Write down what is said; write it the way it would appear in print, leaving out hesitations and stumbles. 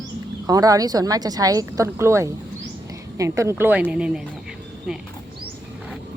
ของเรานี่ส่วนมากจะใช้ต้นกล้วย อย่างต้นกล้วยเนี่ยเนี่ยเนี่ยเนี่ย